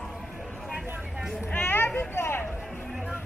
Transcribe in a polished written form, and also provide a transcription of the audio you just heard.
Every day.